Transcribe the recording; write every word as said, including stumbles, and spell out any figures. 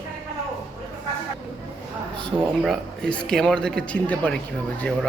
So আমরা এই স্ক্যামারদেরকে চিনতে পারি কীভাবে যে ওরা।